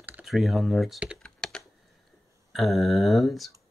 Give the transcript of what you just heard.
300, and